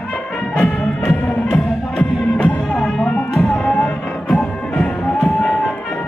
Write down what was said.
ประจำปีพุทธศักราช2567ครับ